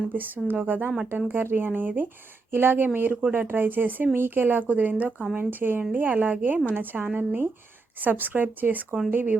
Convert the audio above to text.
అనిపిస్తుందో కదా mutton curry అనేది. ఇలాగే మీరు కూడా ట్రై చేసి మీకు ఎలా కుదిరిందో కామెంట్ చేయండి. అలాగే మన ఛానల్ని సబ్స్క్రైబ్ చేసుకోండి.